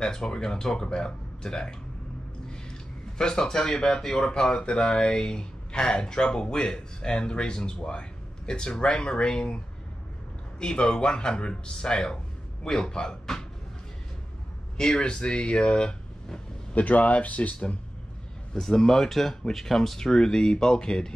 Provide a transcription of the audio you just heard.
That's what we're going to talk about today. First, I'll tell you about the autopilot that I had trouble with and the reasons why. It's a Raymarine Evo 100 sail wheel pilot. Here is the drive system. There's the motor which comes through the bulkhead.